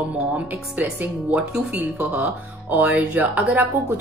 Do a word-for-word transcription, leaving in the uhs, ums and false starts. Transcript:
Mom, expressing what you feel for her. और अगर आपको कुछ